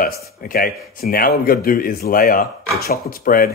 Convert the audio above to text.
Okay, so now what we've got to do is layer the chocolate spread.